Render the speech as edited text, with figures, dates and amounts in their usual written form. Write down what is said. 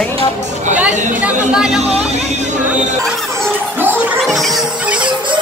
Guys, kinakabahan ako.